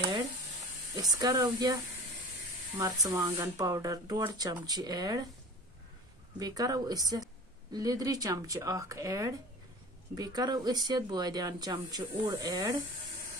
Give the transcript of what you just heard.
ایڈ۔ أسۍ کَرو یَتھ مرژٕوانٛگن پاوڈر 1.5 چمچہٕ ایڈ۔ بیٚیہِ کَرو أسۍ یَتھ لیٚدرِ چمچہٕ اکھ ایڈ۔ بیٚیہِ کَرو أسۍ یَتھ بٲدیان چمچہٕ اوٚڑ ایڈ۔